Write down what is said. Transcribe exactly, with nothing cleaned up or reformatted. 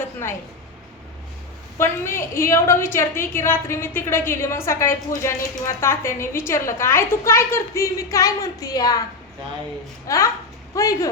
नाही. पण मी एवढं विचारते की रात्री मी तिकडे गेली, मग सकाळी पूजाने किंवा तात्याने विचारलं का, आई तू काय करते, मी काय म्हणते या? काय? आ होय ग.